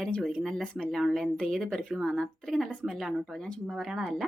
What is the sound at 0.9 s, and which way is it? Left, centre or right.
Speech, centre.